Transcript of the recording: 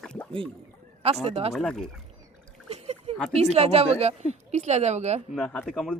আস্তে দাও, ভয় লাগে। পিছলা যাবো গা, পিছলা যাবো গা। না, হাতে কামড়।